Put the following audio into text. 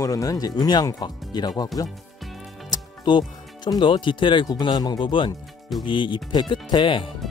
이제 음양곽이라고 하고요. 또 좀 더 디테일하게 구분하는 방법은 여기 잎의 끝에